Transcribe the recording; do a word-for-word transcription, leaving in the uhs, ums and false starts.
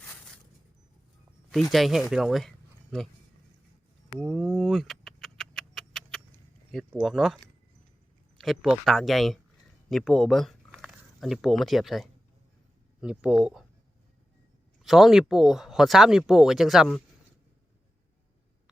ดีใจแห้งพี่น้องเว้ยนี่ อุ้ย เห็ดปวกเนาะ เห็ดปวกตากใหญ่ นี่โป้เบิ้ง อันนี้โป้มาเทียบใส่ นี่โป้ สองนี่โป้หอดสามนี่โป้ก็จังซ้ำ